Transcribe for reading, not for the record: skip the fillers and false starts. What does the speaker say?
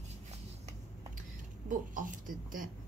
Book of the Dead.